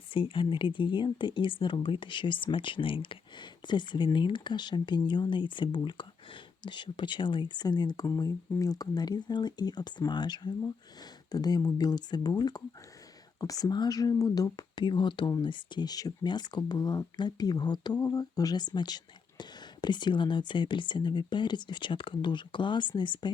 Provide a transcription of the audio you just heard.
Ці інгредієнти і зробити щось смачненьке. Це свининка, шампіньйони і цибулька. Ну що, почали. Свининку ми мілко нарізали і обсмажуємо. Додаємо білу цибульку, обсмажуємо до півготовності, щоб м'яско було напівготове, вже смачне. Присіла на оцей апельсиновий перець, дівчатка, дуже класний.